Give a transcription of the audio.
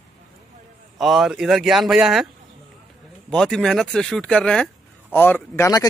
और इधर ज्ञान भैया हैं, बहुत ही मेहनत से शूट कर रहे हैं। और गाना का।